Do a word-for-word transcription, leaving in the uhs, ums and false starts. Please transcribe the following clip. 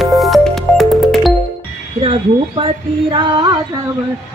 Raghupati Raghav.